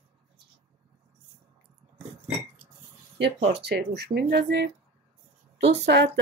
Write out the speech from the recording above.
یه پارچه روش میندازیم، 2 ساعت.